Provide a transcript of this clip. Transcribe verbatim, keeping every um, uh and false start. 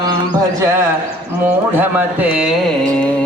భజ మూఢమతే.